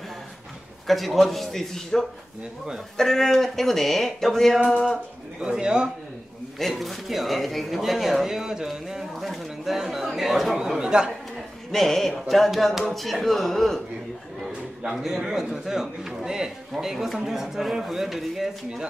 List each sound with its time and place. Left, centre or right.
0.8 s speech: centre
5.4 s a man's voice: centre
6.6 s speech: centre
11.7 s speech: centre
14.9 s a man's voice: centre